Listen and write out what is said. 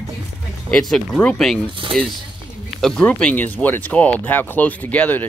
It's a grouping is what it's called, how close together the